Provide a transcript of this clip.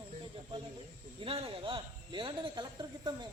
ఉంటే చెప్పాలంటే వినాలి కదా, లేదంటే నేను కలెక్టర్కి ఇస్తాం మేము.